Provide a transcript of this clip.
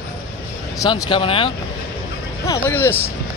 Sun's coming out. Oh, look at this.